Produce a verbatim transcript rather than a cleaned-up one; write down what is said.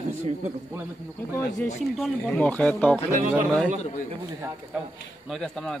Mo khe tok hangjaknai.